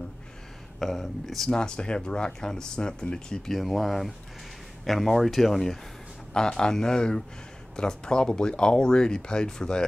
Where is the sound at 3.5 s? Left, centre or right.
Centre.